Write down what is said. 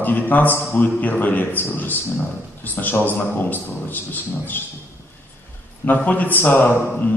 В 19 будет первая лекция уже семинара. То есть сначала знакомство в 18 часов. Находится